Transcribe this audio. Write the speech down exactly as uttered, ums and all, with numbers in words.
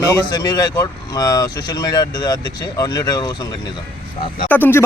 मी Sameer Gaikwad, social media अध्यक्ष, only driver संघटनेचा. आता तुमची.